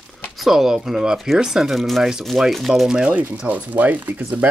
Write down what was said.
So I'll open them up here. Sent in a nice white bubble mail. You can tell it's white because the